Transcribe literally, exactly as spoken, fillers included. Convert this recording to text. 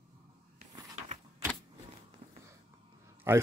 I